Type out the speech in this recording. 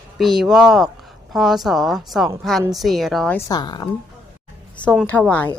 ปีวอก พ.ศ. 2403 ทรงถวาย